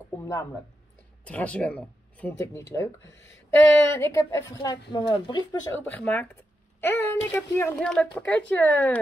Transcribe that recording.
Om namelijk te gaan zwemmen. Vond ik niet leuk. En ik heb even gelijk mijn briefbus opengemaakt. En ik heb hier een heel leuk pakketje.